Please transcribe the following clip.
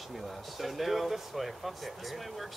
Me last. So now Just do it this way. Fuck it, dude. This way works.